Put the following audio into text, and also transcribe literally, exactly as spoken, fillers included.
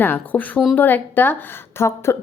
না, খুব সুন্দর একটা থক।